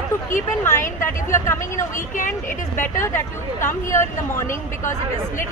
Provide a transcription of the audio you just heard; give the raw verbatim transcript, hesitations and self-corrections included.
To keep in mind that if you are coming in a weekend, it is better that you come here in the morning because it is little.